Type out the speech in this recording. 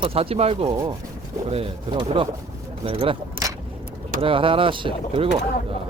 자지 말고. 그래, 들어, 들어. 그래, 그래. 그래, 하나씩 들고. 자.